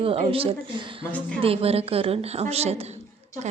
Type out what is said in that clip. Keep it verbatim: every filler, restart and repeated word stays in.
औषध देवर करून औषध.